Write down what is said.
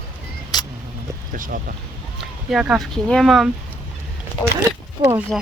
Też opa. Ja kawki nie mam. O Boże.